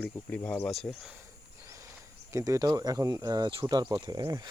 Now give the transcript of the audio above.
কুকড়ি ভাব আছে, কিন্তু এটাও এখন ছুটার পথে। হ্যাঁ।